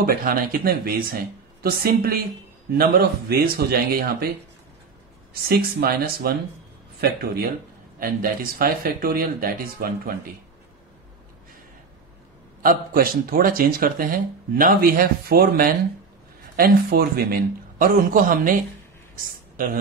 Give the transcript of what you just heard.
बैठाना है, कितने वेज हैं। तो simply number of ways हो जाएंगे यहां पे 6 minus 1 factorial and that is 5 factorial, that is 120। अब क्वेश्चन थोड़ा चेंज करते हैं। Now we have 4 man and 4 women और उनको हमने